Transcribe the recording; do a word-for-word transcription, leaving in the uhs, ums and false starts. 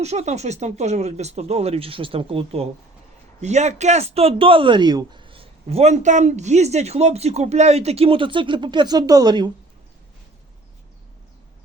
Що там, щось там теж вроде сто доларів чи щось там коло того. Яке сто доларів? Вон там їздять хлопці, купляють такі мотоцикли по п'ятсот доларів.